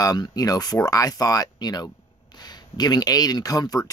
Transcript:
You know, for, I thought, you know, giving aid and comfort.